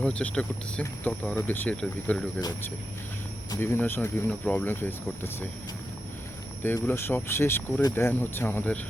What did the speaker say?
হওয়ার চেষ্টা করতেছি, তত আরও বেশি এটার ভিতরে ঢুকে যাচ্ছে। বিভিন্ন সময় বিভিন্ন প্রবলেম ফেস করতেছে। তো এগুলো সব শেষ করে দেন হচ্ছে আমাদের।